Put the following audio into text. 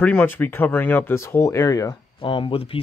Pretty much be covering up this whole area with a piece.